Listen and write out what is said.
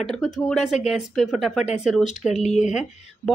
टमाटर को थोड़ा सा गैस पे फटाफट ऐसे रोस्ट कर लिए हैं।